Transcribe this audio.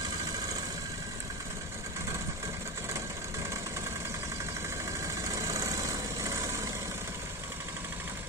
(no speech)